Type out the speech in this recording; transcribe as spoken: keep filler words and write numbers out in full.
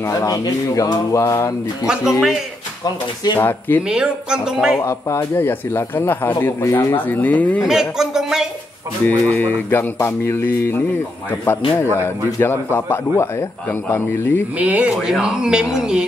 Mengalami gangguan di fisik, sakit atau apa aja ya silakanlah hadir di sini ya. Di Gang Pamili ini tepatnya ya di Jalan Kelapa Dua ya, Gang Pamili.